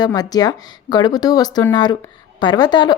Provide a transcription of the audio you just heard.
మధ్య గడుపుతూ వస్తున్నారు. పర్వతాలు.